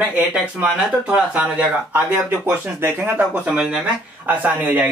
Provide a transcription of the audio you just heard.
8x माना है तो थोड़ा आसान हो जाएगा। आगे आप जो क्वेश्चंस देखेंगे तो आपको समझने में आसानी हो जाएगी।